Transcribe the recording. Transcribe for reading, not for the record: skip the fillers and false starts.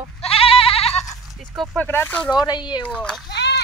इसको पकड़ा तो रो रही है वो।